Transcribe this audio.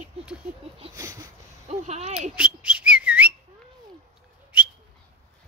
Oh, hi. Hi.